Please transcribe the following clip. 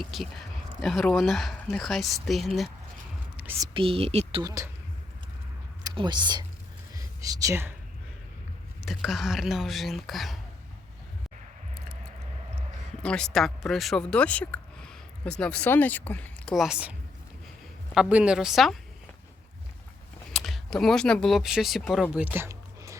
Які грона, нехай стигне, спіє і тут. Ось ще така гарна ожинка. Ось так пройшов дощик, знов сонечко, клас. Аби не роса, то можна було б щось і поробити.